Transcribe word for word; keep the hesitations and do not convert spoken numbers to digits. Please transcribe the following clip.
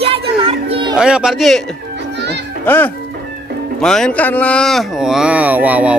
Ayo Parji. Ah, mainkanlah. Wow, wow, wow.